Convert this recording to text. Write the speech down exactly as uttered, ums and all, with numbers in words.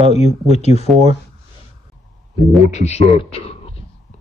About you with you four. What is that?